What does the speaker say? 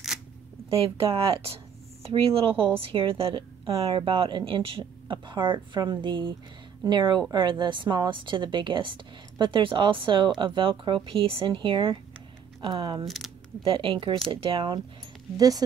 They've got three little holes here that are about an inch apart from the narrow or the smallest to the biggest, but there's also a Velcro piece in here that anchors it down. This